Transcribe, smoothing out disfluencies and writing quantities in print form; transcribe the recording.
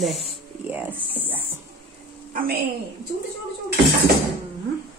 Yes. അമ്മേ, ചൂട് ചൂട് ചൂട്.